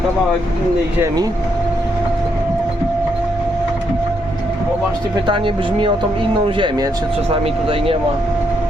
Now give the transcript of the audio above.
Kawałek innej ziemi. Bo właśnie pytanie brzmi o tą inną ziemię, czy czasami tutaj nie ma.